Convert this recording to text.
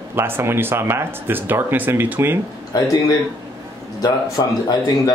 Last time when you saw Matt, this darkness in between? I think that